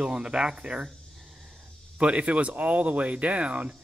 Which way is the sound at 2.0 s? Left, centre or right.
Right.